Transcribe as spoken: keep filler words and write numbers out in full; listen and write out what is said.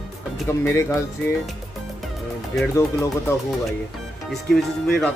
कम से कम मेरे ख्याल से डेढ़ दो किलो का तो होगा ये। इसकी वजह से मुझे रात।